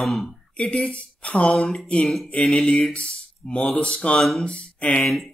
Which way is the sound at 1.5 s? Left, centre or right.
Centre.